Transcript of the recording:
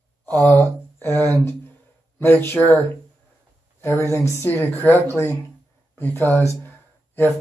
And make sure everything's seated correctly, because if